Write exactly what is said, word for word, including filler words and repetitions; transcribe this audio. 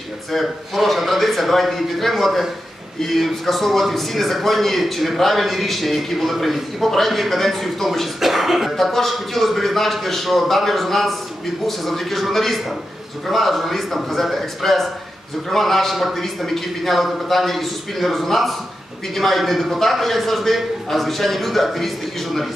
Це хороша традиція, давайте її підтримувати і скасовувати всі незаконні чи неправильні рішення, які були прийняті, і попередньою каденцією в тому числі. Також хотілося б відзначити, що даний резонанс відбувся завдяки журналістам, зокрема журналістам газети «Експрес», зокрема нашим активістам, які підняли це питання, і суспільний резонанс піднімають не депутати, як завжди, а звичайні люди, активісти і журналісти.